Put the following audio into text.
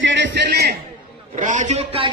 JDS ಇರ್ಲಿ, ರಾಜು.